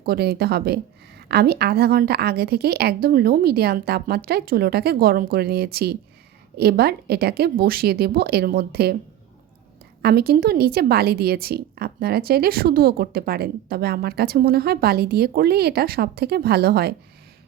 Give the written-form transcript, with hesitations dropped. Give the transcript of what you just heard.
করে নিতে হবে। আমি আধা ঘন্টা আগে থেকেই একদম লো মিডিয়াম তাপমাত্রায় চুলোটাকে গরম করে নিয়েছি। এবার এটাকে বসিয়ে দেব এর মধ্যে। আমি কিন্তু নিচে বালি দিয়েছি, আপনারা চাইলে শুধুও করতে পারেন, তবে আমার কাছে মনে হয় বালি দিয়ে করলেই এটা সব থেকে ভালো হয়।